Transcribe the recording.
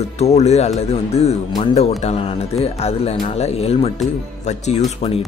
தோல் அல்லது வந்து மண்டை ஓட்டாலானது. அதுலனால ஹெல்மெட்டு வச்சு யூஸ் பண்ணிக்கிட்டு.